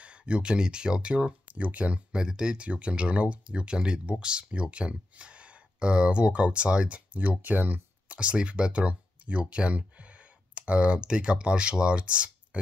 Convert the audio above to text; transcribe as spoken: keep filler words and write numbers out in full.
You can eat healthier, you can meditate, you can journal, you can read books, you can uh, walk outside, you can sleep better, you can uh, take up martial arts.